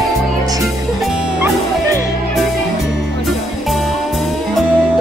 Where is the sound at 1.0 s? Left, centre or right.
Centre.